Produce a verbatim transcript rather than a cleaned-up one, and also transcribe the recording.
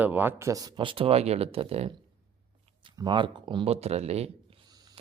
ವಾಕ್ಯ ಸ್ಪಷ್ಟವಾಗಿ ಹೇಳುತ್ತದೆ ಮಾರ್ಕ್ ಒಂಬತ್ತರಲ್ಲಿ.